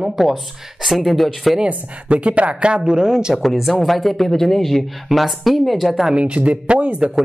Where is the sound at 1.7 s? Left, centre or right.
Right.